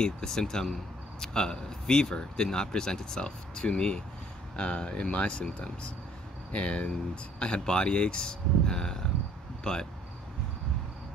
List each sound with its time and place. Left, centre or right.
0.0 s a man's voice: centre